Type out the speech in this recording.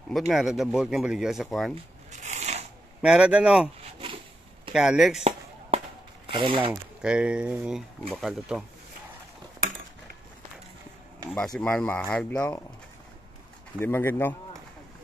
Ba't may ara da bolt nga baligya sa kwan? May ara da, no? Kay Alex. Karon lang kay bakal to. Basi mahal-mahal blaw. Hindi man gid, no?